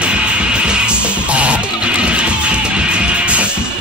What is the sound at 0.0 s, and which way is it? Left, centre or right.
Music, right.